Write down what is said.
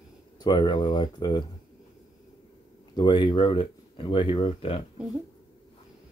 That's why I really like the way he wrote it, the way he wrote that. Mm-hmm.